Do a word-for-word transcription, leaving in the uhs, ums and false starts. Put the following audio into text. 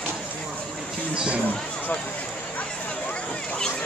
Four forty Chainsaw.